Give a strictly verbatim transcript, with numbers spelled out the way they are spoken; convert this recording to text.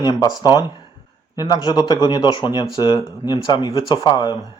Bastogne. Jednakże do tego nie doszło. Niemcy, Niemcami wycofałem.